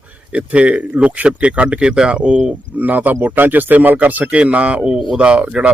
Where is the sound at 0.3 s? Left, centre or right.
Right.